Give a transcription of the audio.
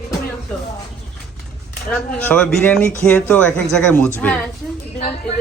সবাই বিরিয়ানি খেয়ে তো এক এক জায়গায় মুছবে। হ্যাঁ।